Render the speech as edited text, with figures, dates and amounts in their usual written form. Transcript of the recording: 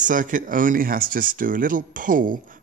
Circuit only has to just do a little pull.